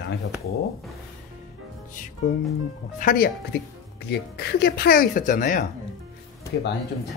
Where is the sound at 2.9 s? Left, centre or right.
Left.